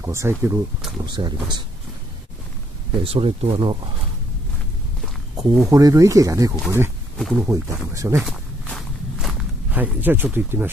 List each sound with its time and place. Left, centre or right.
0.0 s speech: centre
3.0 s speech: right
5.4 s speech: centre
7.2 s speech: centre
7.4 s speech: centre
8.2 s walk: centre